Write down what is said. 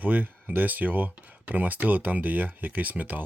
Ви десь його примастили там, де є якийсь метал.